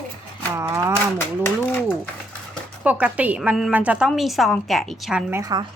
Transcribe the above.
อ๋อ หมูลูลู ปกติมันจะต้องมีซองแกะอีกชั้นไหมคะ?